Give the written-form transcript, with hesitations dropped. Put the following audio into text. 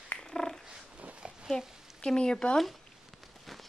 Here, give me your bone.